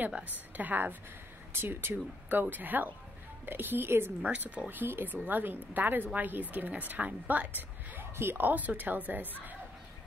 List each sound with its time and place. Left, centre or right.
0.6 s speech: right
1.5 s speech: right
8.0 s a woman's voice: right
8.5 s speech: right